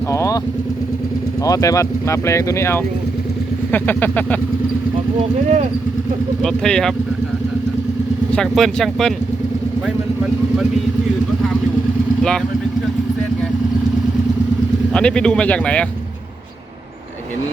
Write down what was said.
อ๋อ อ๋อ แต่มาแปลงตัวนี้เอา ถอดหมวกเลยเนี่ย รถเท่ครับ ช่างเปิ้ลช่างเปิ้ล ไม่มันมีที่อื่นก็ทำอยู่ เหรอ แต่มันเป็นเครื่อง UZ ไง อันนี้ไปดูมาจากไหนอะ เห็น